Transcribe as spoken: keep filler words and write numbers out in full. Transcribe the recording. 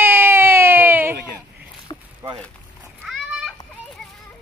Do it again. Go ahead.